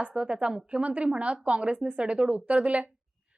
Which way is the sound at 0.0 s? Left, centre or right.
Right.